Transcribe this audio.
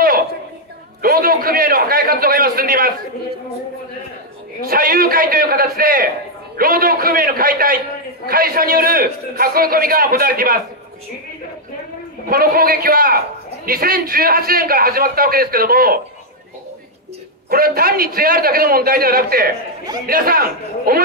労働組合の破壊活動が今進んでいます。社友会という形で労働組合の解体、会社による囲い込みが行われています。この攻撃は2018年から始まったわけですけども、これは単に JR だけの問題ではなくて、皆さん思い